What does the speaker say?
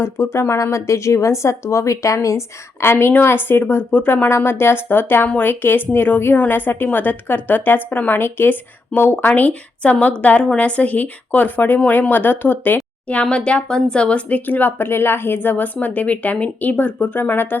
भरपूर प्रमाणामध्ये जीवनसत्व, vitamins, amino acid भरपूर प्रमाणामध्ये असतं. त्यामुळे केस निरोगी होण्यासाठी मदत करतं. त्याचप्रमाणे केस मऊ आणि चमकदार होण्यासही कोरफडीमुळे मदत होते. यामध्ये आपण जवस देखील वापरलेला आहे. जवसमध्ये व्हिटॅमिन ई भरपूर प्रमाणात.